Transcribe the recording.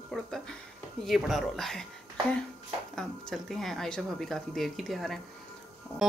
पड़ता है, ये बड़ा रोला है। खैर अब चलते हैं, आयशा भाभी काफ़ी देर की तैयार हैं।